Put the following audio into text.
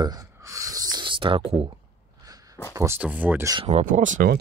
В строку просто вводишь вопрос, и он